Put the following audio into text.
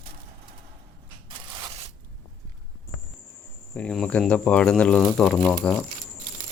ഇനി നമുക്ക് എന്താ പാടെന്നുള്ളതൊന്ന് തുറന്നു നോക്കാം.